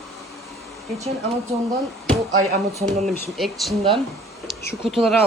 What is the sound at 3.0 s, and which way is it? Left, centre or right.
Speech, centre.